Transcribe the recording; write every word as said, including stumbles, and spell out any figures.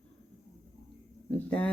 Nta.